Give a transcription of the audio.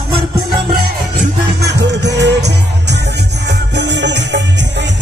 আমার পুনম রে।